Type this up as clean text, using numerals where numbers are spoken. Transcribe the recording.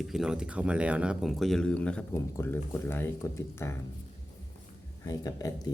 พี่น้องที่เข้ามาแล้วนะครับผมก็อย่าลืมนะครับผมกด love กดไลค์กดติดตาม ให้กับแอดตี